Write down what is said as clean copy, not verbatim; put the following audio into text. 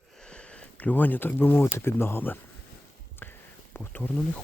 Клювання, так би мовити, під ногами. Повторно не.